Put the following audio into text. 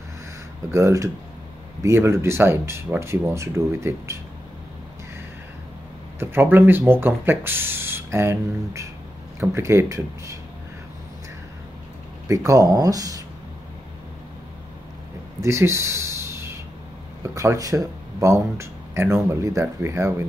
A girl to be able to decide what she wants to do with it. The problem is more complex and complicated because this is a culture-bound anomaly that we have in